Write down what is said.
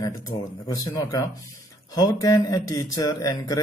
ആയിട്ട് പോകുന്നത്. ക്വസ്റ്റ്യൻ നോക്കാം. How can a teacher encourage